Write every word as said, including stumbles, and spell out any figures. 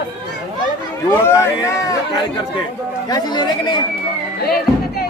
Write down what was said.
युवक आणि कार्यकर्ते.